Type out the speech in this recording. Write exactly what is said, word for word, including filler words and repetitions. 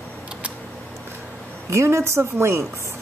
Units of length.